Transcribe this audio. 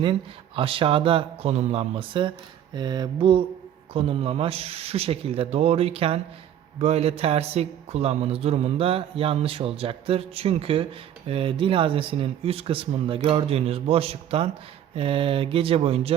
Aşağıda konumlanması. Bu konumlama şu şekilde doğruyken böyle tersi kullanmanız durumunda yanlış olacaktır. Çünkü dil haznesinin üst kısmında gördüğünüz boşluktan gece boyunca